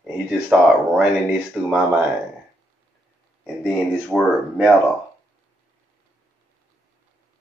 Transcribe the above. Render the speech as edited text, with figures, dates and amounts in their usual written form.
And he just started running this through my mind. And then this word meta.